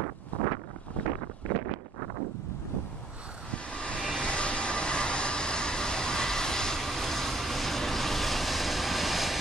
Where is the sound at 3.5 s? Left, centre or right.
Left.